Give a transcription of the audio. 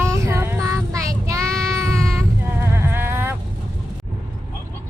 เข้ามาใหม่นะ ครับ